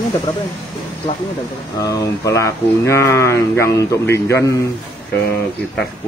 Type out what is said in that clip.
Ada berapa yang pelakunya ada berapa? Pelakunya yang untuk Mlinjon sekitar 10.